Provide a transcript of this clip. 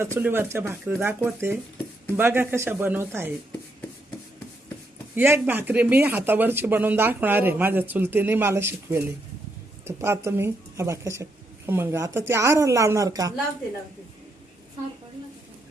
चुलीवरच्या भाकरी दाखवते, बघा कशा बनवत आहे. एक भाकरी मी हातावरची बनवून दाखवणार आहे, माझ्या चुलतीने मला शिकवेली. तर पाहतो मी हा बा कशा. मग आता ते आर लावणार का? लावते लावते.